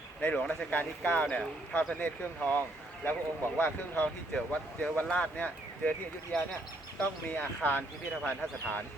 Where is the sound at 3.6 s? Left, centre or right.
Left.